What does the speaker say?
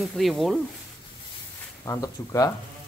Kriwul mantap juga.